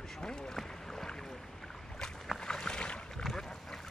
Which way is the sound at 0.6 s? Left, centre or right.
Centre.